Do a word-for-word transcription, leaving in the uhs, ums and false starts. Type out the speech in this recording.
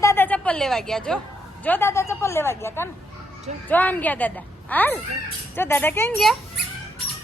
દાદા ચપ્પલ લેવા ગયા. જો જો, દાદા ચપ્પલ લેવા ગયા. કાન જો, આમ ગયા દાદા. હાલ જો, દાદા કેમ ગયા?